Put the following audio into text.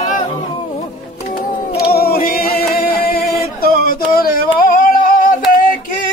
तू ही तो दुर्वाला देखी।